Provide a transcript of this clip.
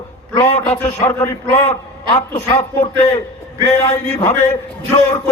Plot আছে, সরকারি plot আত্মসাৎ করতে বেআইনি ভাবে জোর।